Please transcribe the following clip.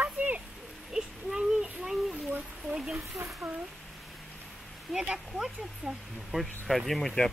На него сходим. Ага. Мне так хочется. Ну, хочешь, сходим, у тебя.